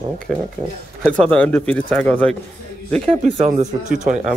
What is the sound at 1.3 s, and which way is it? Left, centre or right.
Speech, centre.